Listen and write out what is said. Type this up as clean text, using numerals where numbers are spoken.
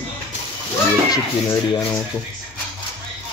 The chicken ready now too.